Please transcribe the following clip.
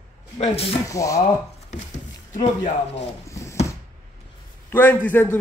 Mentre di qua troviamo 20th Century.